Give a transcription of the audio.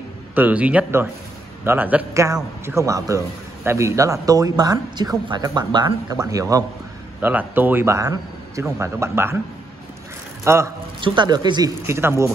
Từ duy nhất thôi, đó là rất cao chứ không ảo tưởng. Tại vì đó là tôi bán chứ không phải các bạn bán, các bạn hiểu không? Đó là tôi bán chứ không phải các bạn bán. Chúng ta được cái gì khi chúng ta mua một